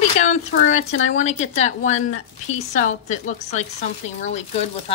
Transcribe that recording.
Be going through it, and I want to get that one piece out that looks like something really good with